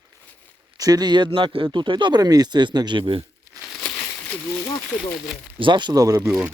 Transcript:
Czyli jednak tutaj dobre miejsce jest na grzyby. To było zawsze dobre. Zawsze dobre było.